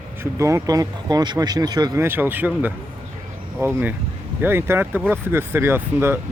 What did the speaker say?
Şu donuk donuk konuşma işini çözmeye çalışıyorum da olmuyor. Ya internette burası gösteriyor aslında.